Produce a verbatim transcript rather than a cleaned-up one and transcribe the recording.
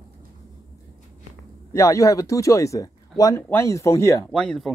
Yeah, you have two choices. One one is from here, one is from.